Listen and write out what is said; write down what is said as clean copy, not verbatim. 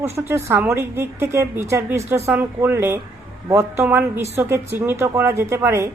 প্রশ্ন হচ্ছে, সামরিক দিক থেকে বিচার বিশ্লেষণ করলে বর্তমান বিশ্বকে চিহ্নিত করা যেতে পারে।